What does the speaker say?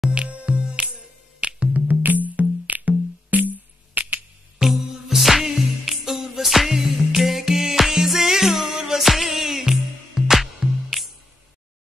Urvashi, Urvashi, take it easy, Urvashi.